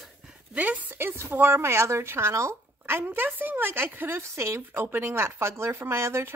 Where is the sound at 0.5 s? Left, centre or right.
Right.